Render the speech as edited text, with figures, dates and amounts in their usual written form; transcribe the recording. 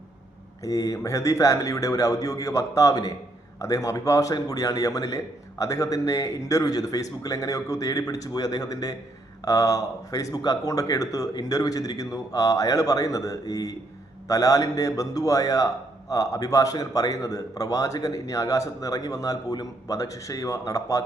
ഈ മെഹദി ഫാമിലിയുടെ ഒരു ഔദ്യോഗിക വക്താവിനെ, അദ്ദേഹം അഭിഭാഷകൻ കൂടിയാണ് യമനിലെ, അദ്ദേഹത്തിനെ ഇന്റർവ്യൂ ചെയ്തു. ഫേസ്ബുക്കിൽ എങ്ങനെയൊക്കെ തേടി പിടിച്ചു പോയി അദ്ദേഹത്തിന്റെ ഫേസ്ബുക്ക് അക്കൗണ്ടൊക്കെ എടുത്ത് ഇന്റർവ്യൂ ചെയ്തിരിക്കുന്നു. അയാൾ പറയുന്നത്, ഈ തലാലിന്റെ ബന്ധുവായ അഭിഭാഷകൻ പറയുന്നത്, പ്രവാചകൻ ഇനി ആകാശത്ത് നിന്ന് ഇറങ്ങി വന്നാൽ പോലും വധശിക്ഷ.